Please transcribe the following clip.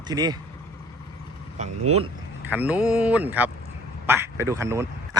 ทีนี้ ฝั่งนู้นคันนู้นครับ ไปดูคันนู้น